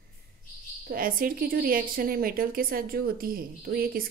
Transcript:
तो एसिड की जो रिएक्शन है मेटल के साथ जो होती है, तो ये किस